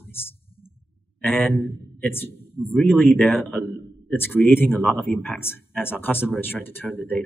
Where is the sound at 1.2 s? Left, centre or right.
Centre.